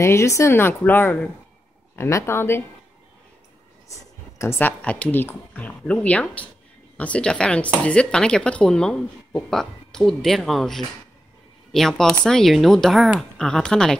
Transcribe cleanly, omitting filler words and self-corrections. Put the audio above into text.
Il y en avait juste une en couleur, là. Elle m'attendait. Comme ça, à tous les coups. Alors, l'eau bouillante. Ensuite, je vais faire une petite visite pendant qu'il n'y a pas trop de monde pour pas trop déranger. Et en passant, il y a une odeur en rentrant dans la